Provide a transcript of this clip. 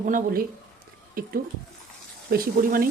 না বলে একটু বেশি পরিমাণেই।